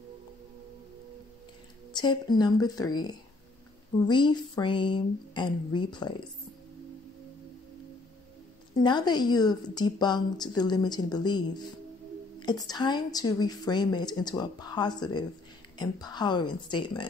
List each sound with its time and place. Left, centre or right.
2.0 s a woman's voice: centre
8.8 s a woman's voice: centre